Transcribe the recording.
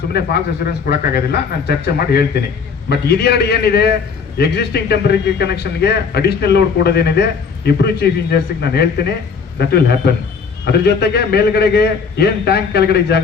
ಸುಮ್ಮನೆ falls assurance ಕೊಡೋಕ್ಕಾಗೋದಿಲ್ಲ. ನಾನು ಚರ್ಚೆ ಮಾಡಿ ಹೇಳ್ತೀನಿ. ಬಟ್ ಇದೆರಡು ಏನಿದೆ, ಎಕ್ಸಿಸ್ಟಿಂಗ್ ಟೆಂಪರರಿ ಕನೆಕ್ಷನ್ಗೆ ಅಡಿಷನಲ್ ಲೋಡ್ ಕೊಡೋದೇನಿದೆ, ಇಬ್ರು ಚೀಫ್ ಇಂಜಿನಿಯರ್ಸ್ಗೆ ನಾನು ಹೇಳ್ತೀನಿ, that will happen. ಅದ್ರ ಜೊತೆಗೆ ಮೇಲ್ಗಡೆಗೆ ಏನ್ ಟ್ಯಾಂಕ್ ಕೆಳಗಡೆ ಜಾಗ.